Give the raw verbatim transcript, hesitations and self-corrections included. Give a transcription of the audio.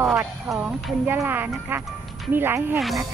อดของคนยะลานะคะ มีหลายแห่งนะคะ